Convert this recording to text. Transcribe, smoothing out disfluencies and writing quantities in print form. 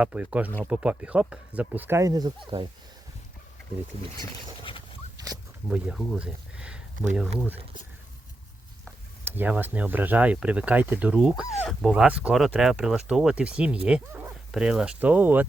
Лапою кожного по попі. Хоп, запускаю, не запускаю. Дивіться, дивіться, дивіться. Боягузи, боягузи. Я вас не ображаю, привикайте до рук, бо вас скоро треба прилаштовувати в сім'ї. Прилаштовувати.